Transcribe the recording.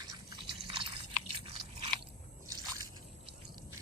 (no speech)